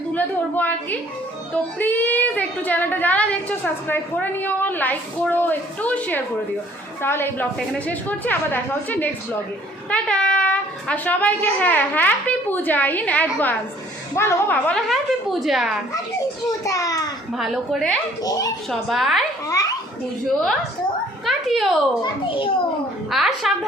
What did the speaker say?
তুলে ধরবো আর কি। তো প্লিজ একটু চ্যানেলটা যারা দেখছো সাবস্ক্রাইব করে নিও, লাইক করো, একটু শেয়ার করে দিও। তাহলে এই ব্লগটা এখানে শেষ করছি, আবার দেখা হচ্ছে নেক্সট ব্লগে। টাটা। আর সবাইকে হ্যাঁ, happy Puja in advance. বলো বাবা, বলো হ্যাপি পূজা। ভালো করে সবাই পুজো কাটিও আর সাবধানে।